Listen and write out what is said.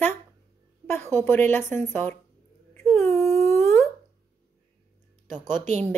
Bajó por el ascensor. Tocó timbre.